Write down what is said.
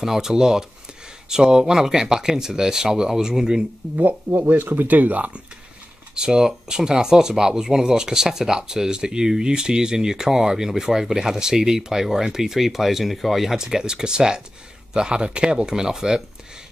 An hour to load. So when I was getting back into this, I was wondering what ways could we do that? So something I thought about was one of those cassette adapters that you used to use in your car, you know, before everybody had a CD player or MP3 players in the car. You had to get this cassette that had a cable coming off it.